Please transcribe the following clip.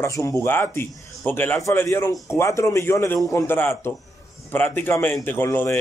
Un Bugatti, porque el Alfa le dieron 4 millones de un contrato prácticamente con lo de.